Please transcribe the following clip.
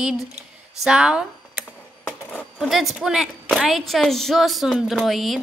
Sau puteți pune aici jos un droid.